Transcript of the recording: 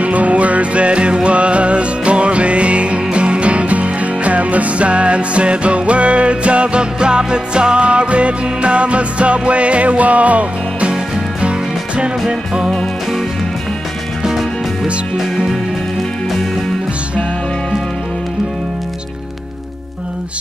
The words that it was forming, and the sign said the words of the prophets are written on the subway wall. Tenement hall, whispered the sounds of